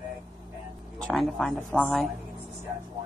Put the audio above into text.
Trying to find a fly.